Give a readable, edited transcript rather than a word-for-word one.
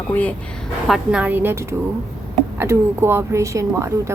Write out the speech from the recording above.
ကိုယ့်ရဲ့ partner တွေနဲ့တူတူအတူ cooperation ပေါ့အတူ။